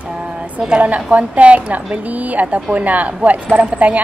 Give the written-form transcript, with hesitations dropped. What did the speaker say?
So kalau nak contact, nak beli ataupun nak buat sebarang pertanyaan.